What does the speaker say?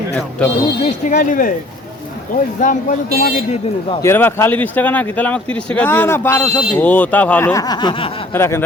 একটা তুমি 20 টাকা নিবে, ওই দাম করে তোমাকে দিয়ে দিন, যাও। কে রে বা, খালি 20 টাকা নাকি? তাহলে আমাকে 30 টাকা দিয়ে। না, 1200। ও, তা ভালো, রাখেন।